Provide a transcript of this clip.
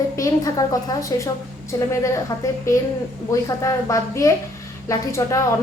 Pen থাকার কথা, সেই সব ছেলেমেয়েদের হাতে পেন, বই খাতা বাদ দিয়ে লাঠি চটা।